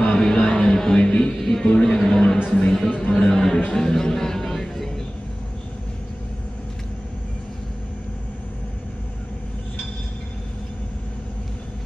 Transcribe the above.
പാപികളായ ഞങ്ങൾക്ക് വേണ്ടി ഇപ്പോഴും ഞങ്ങളുടെ മരണസമയത്തും തമ്പുരാനോട് അപേക്ഷിക്കണമേ.